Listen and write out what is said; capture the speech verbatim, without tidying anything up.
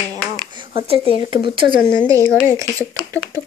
어쨌든 이렇게 묻혀졌는데 이거를 계속 톡톡톡.